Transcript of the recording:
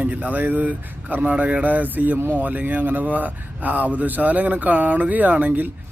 അതായത് കർണാടകയുടെ CMO അല്ലെങ്കിൽ അങ്ങനെ അബദ്ധവശാൽ അങ്ങനെ കാണുകയാണെങ്കിൽ.